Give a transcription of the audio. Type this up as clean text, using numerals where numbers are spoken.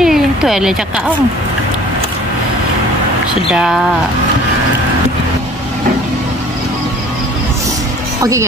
Tu Ella cakap oh. Sedap. Okay.